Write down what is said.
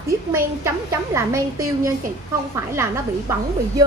Chiếc men chấm chấm là men tiêu nha chị, không phải là nó bị bẩn bị dơ.